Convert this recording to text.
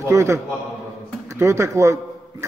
Кто это? Кто это?